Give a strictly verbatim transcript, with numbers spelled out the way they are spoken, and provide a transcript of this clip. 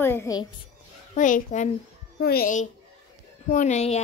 Forty, forty-seven, forty-eight, forty-nine.